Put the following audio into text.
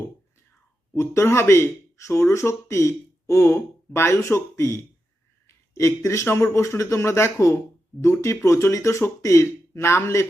উত্তর হবে সৌরশক্তি ও বায়ুশক্তি। 31 নম্বর প্রশ্নটি তোমরা দেখো, দুটি প্রচলিত শক্তির নাম লেখো।